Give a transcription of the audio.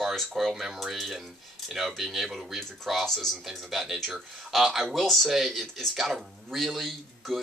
Far as coil memory and, you know, being able to weave the crosses and things of that nature. I will say it's got a really good